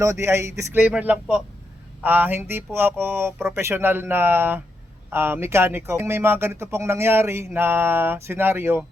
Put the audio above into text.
Lodi, ay disclaimer lang po. Hindi po ako professional na mekaniko. May mga ganito pong nangyari na senaryo.